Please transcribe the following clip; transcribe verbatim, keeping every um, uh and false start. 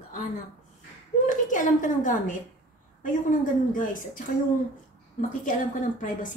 Anak. Yung nakikialam ka ng gamit, ayoko ng ganun, guys. At saka yung makikialam ka ng privacy.